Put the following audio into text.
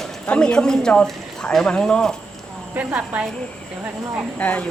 เขามีจอถ่ายออกมาข้างนอก เป็นผักไปลูกเดี๋ยวไปข้างนอก อยู่